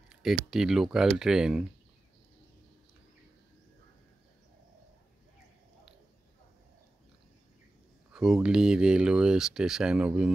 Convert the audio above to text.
একটি local train Hooghly railway station.